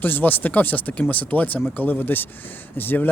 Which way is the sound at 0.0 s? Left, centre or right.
Left.